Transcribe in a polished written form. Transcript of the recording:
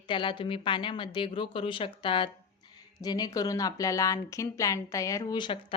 त्याला तुम्ही पाण्यामध्ये ग्रो करू शकतात, जेणेकरून आपल्याला आणखीन प्लांट तयार होऊ शकतात.